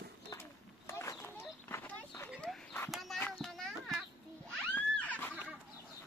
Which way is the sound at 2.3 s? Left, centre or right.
Centre.